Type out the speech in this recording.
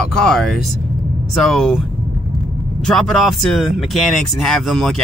Cars. So drop it off to mechanics and have them look